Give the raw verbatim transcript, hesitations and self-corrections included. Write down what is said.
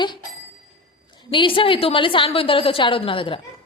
నీ ఇష్టం హితు, మళ్ళీ సాన్ పోయిన తర్వాత వచ్చి ఆడవద్దు నా దగ్గర.